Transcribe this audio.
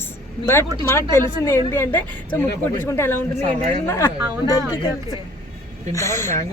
But మనకు తెలిసింది ఏంటి అంటే, సో ముక్కు కుట్టించుకుంటే ఎలా ఉంటుంది ఏంటి అనేది అందరికీ తెలుసు. తింటామని.